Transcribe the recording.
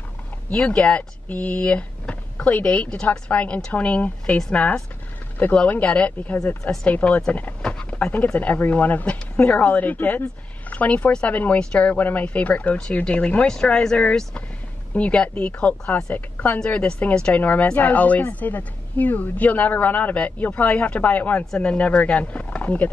You get the Clay Date Detoxifying and Toning Face Mask, the Glow and Get It, because it's a staple. I think it's in every one of their holiday kits. 24/7 Moisture, one of my favorite go-to daily moisturizers. And you get the Cult Classic Cleanser. This thing is ginormous. Yeah, I was just gonna say that's huge. You'll never run out of it. You'll probably have to buy it once and then never again. And you get